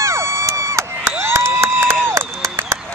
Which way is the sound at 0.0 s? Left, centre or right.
Right.